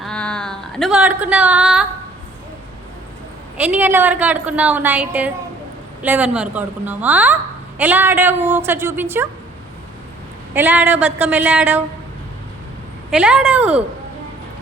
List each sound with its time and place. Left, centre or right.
0.0 s a sound: centre
3.6 s a woman's voice: centre
10.5 s a woman's voice: centre
13.1 s speech: centre